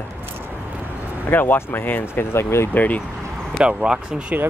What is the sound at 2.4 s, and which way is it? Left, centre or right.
Speech, left.